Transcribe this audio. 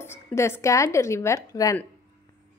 The sacred river run.